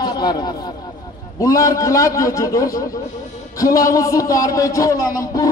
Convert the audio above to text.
Bunlar gladyocudur. Kılavuzu darbeci olanın bu.